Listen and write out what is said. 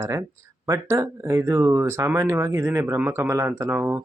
But ಇದು ಸಾಮಾನ್ಯವಾಗಿ ಇದನ್ನೇ ಬ್ರಹ್ಮಕಮಲ ಅಂತ ನಾವು.